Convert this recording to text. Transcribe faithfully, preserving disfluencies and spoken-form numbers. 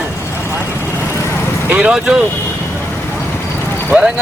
ఈరోజు వరంగల్.